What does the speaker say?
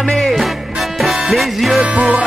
Mes yeux pour